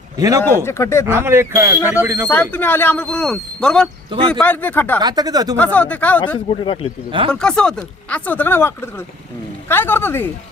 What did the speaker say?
हे नको. जे खड्डे आहेत ना, आम्हाला एक तुम्ही आता खडीबडी नको. साहेब, तुम्ही आले अमरपूरवरून, बरोबर? तुम्ही पाहिलं ते खड्डा. आता कसं तुम्हाला? कसं होतं, काय होतं? असेच गोटे टाकले तिथे. पण कसं होतं, असं होतं का ना वाकडं तिकडं? काय करतात ते?